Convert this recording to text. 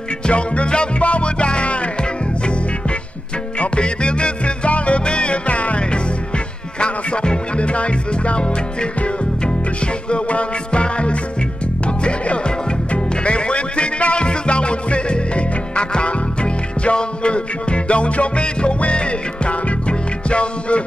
Jungle of paradise. Oh, baby, this is holiday nice. Kind of something really nice as I would tell you. The sugar one spice, I tell you. And everything nice as I would say. A concrete jungle, don't you make a way. Concrete jungle.